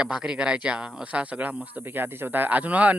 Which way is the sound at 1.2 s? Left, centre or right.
Right.